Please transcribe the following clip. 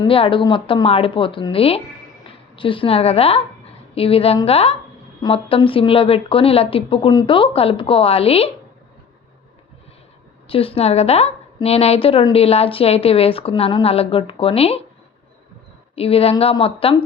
అడుగు మొత్తం మాడిపోతుంది. చూస్తున్నారు కదా, ఈ విధంగా మొత్తం సిమ్లో పెట్టుకొని ఇలా తిప్పుకుంటూ కలుపుకోవాలి. చూస్తున్నారు కదా, నేనైతే 2 ఇలాచీ అయితే వేసుకున్నాను నలగొట్టుకొని. ఈ విధంగా మొత్తం.